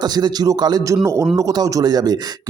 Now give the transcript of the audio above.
ছেড়ে চিরকালের জন্য অন্য কোথাও চলে যাবে।